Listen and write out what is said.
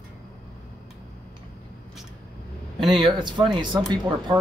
And it's funny, some people are